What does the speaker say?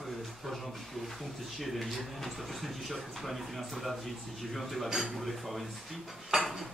W porządku w punkcie 3.1.1 jest to przesunięcie środków w planie finansowym Rady Dzielnicy 9 Łagiewnik Fałęcki.